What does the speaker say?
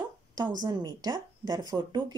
1000 meter. Therefore, 2